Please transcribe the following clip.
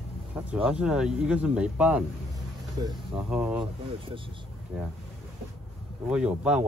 它主要是一个是没伴，对，然后小朋友确实是。对呀，如果有伴。